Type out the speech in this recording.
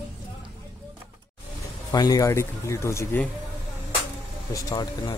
Finally गाड़ी complete हो चुकी है, स्टार्ट करना।